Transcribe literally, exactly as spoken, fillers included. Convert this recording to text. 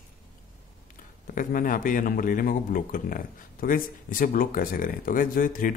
तो गाइस मैंने यहाँ पे ये नंबर ले लिया, मेरे को ब्लॉक करना है। तो गाइस इसे ब्लॉक कैसे करें? तो गाइस जो ये थ्री।